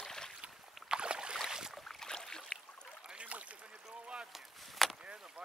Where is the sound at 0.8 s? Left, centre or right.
Centre.